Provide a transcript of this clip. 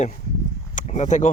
Dlatego.